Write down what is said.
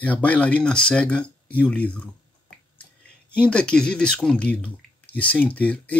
É a bailarina cega e o livro. Inda que viva escondido e sem ter.